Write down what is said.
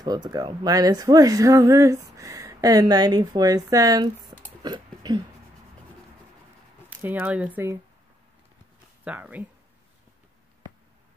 Supposed to go. Minus $4.94. Can y'all even see? Sorry.